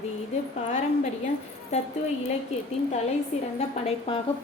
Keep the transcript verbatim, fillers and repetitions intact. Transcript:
இது பாரம்பரிய தத்துவ இலக்கியத்தின் தலைசிறந்த படைப்பாகப்.